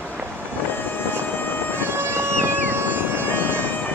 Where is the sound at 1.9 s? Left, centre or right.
Right.